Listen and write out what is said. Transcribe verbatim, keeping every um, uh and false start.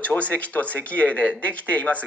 長石と石英でできています。